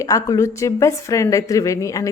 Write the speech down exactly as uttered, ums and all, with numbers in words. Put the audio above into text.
अकलूजची best friend आहे त्रिवेणी आणि.